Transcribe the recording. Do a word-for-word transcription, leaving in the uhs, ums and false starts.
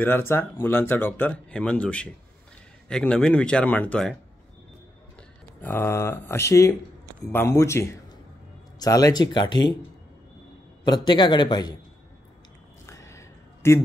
विरारचा मुलांचा डॉक्टर हेमंत जोशी एक नवीन विचार मांडतो आहे. अशी बांबूची चालायची काठी प्रत्येकाकडे पाहिजे. ती.